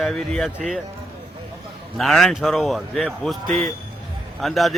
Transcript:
આવી રહ્યા છીએ નારાયણ સરોવર, જે ભુજથી અંદાજે.